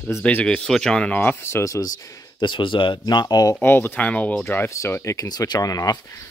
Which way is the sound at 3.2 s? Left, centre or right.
Left.